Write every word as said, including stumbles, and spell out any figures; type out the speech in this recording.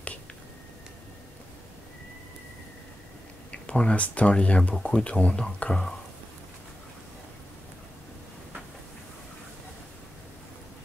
Pour l'instant, il y a beaucoup d'ondes encore.